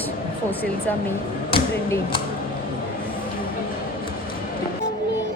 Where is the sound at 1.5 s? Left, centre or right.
Centre.